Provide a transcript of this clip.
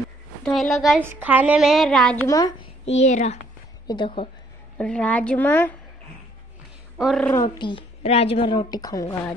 तो hello guys, खाने में है राजमा, ये रहा, ये देखो राजमा और रोटी, राजमा रोटी खाऊंगा आज।